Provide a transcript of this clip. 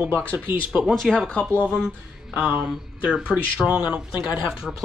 Bucks a piece, but once you have a couple of them, they're pretty strong. I don't think I'd have to replace.